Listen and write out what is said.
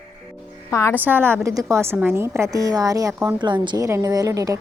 పాఠశాల అభివృద్ధి కోసమని ప్రతి వారి అకౌంట్లోంచి 2,000 డిడక్ట్.